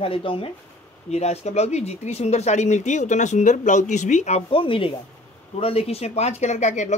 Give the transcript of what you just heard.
लेता हूँ मैं। ये रहा इसका ब्लाउज पीस। जितनी सुंदर साड़ी मिलती है उतना सुंदर ब्लाउज पीस भी आपको मिलेगा। टोटल देखिए इसमें 5 कलर का कैटलॉग।